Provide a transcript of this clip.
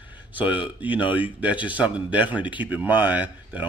So, you know, that's just something definitely to keep in mind, that